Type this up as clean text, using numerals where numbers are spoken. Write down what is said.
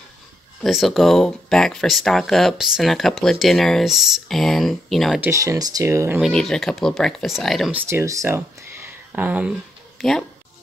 This will go back for stock ups and a couple of dinners and, you know, additions too. And we needed a couple of breakfast items too. So, yep.